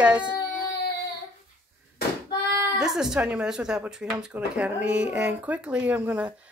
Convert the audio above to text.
Guys, this is Tanya Meadows with Appletree Homeschool Academy, and quickly I'm going to